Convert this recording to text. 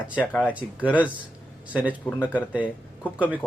आजच्या काळाची गरज सनेज पूर्ण करते. खूप कमी.